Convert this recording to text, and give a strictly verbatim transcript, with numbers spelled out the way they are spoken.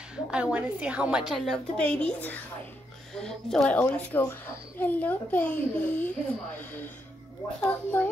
I want to say how much I love the babies. So I always go, hello, baby. Hello.